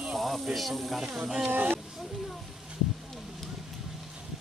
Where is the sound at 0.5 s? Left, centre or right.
Centre.